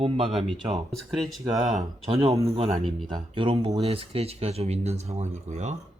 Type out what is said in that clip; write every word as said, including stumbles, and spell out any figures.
마감이죠. 스크래치가 전혀 없는 건 아닙니다. 이런 부분에 스크래치가 좀 있는 상황이고요.